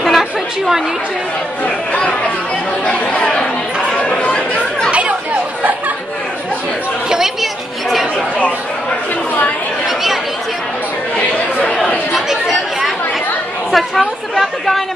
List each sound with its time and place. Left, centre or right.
0.0 s chatter: centre
2.8 s chatter: left
11.1 s chatter: left
12.3 s chatter: centre